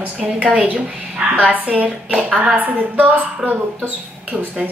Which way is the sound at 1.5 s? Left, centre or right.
Right.